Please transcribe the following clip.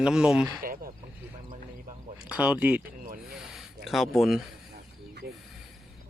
น้ำนม แต่แบบบางทีมันมีบางบท ข้าวดีด หนวนเงี้ยนะ ข้าวบน คือเด้ง